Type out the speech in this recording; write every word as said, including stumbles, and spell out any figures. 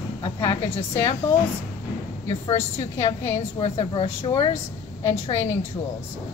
A package of samples, your first two campaigns worth of brochures, and training tools.